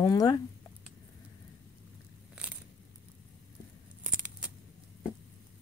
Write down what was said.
Onder.